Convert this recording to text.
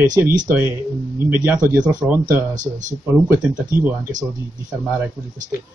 Si è visto è un immediato dietrofront su qualunque tentativo anche solo di fermare alcuni di queste